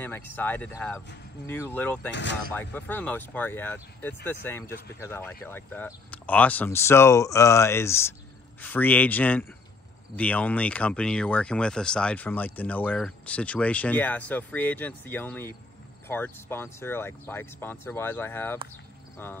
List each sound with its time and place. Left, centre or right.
0.0 s speech: centre
2.0 s speech: left
2.5 s speech: centre